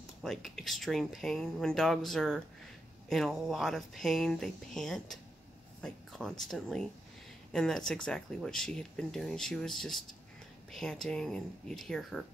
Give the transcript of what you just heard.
like extreme pain. When dogs are in a lot of pain, they pant like constantly. And that's exactly what she had been doing. She was just panting, and you'd hear her